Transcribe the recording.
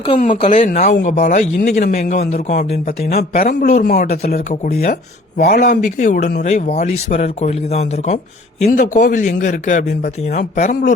வணக்கம் மக்களே, நான் உங்கள் பாலா. இன்றைக்கி நம்ம எங்கே வந்திருக்கோம் அப்படின்னு பார்த்தீங்கன்னா, பெரம்பலூர் மாவட்டத்தில் இருக்கக்கூடிய வாலாம்பிகை உடனுறை வாலீஸ்வரர் கோயிலுக்கு தான் வந்திருக்கோம். இந்த கோவில் எங்கே இருக்குது அப்படின்னு பார்த்தீங்கன்னா, பெரம்பலூர்